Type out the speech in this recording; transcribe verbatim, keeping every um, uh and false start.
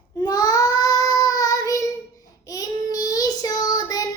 നാവിൽ എന്നീശോദൻ.